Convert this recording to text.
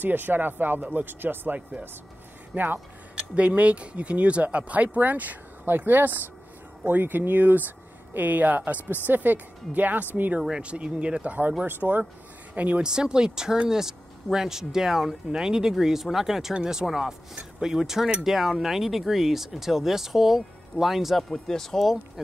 See a shutoff valve that looks just like this. Now, you can use a pipe wrench like this, or you can use a specific gas meter wrench that you can get at the hardware store. And you would simply turn this wrench down 90 degrees. We're not going to turn this one off, but you would turn it down 90 degrees until this hole lines up with this hole.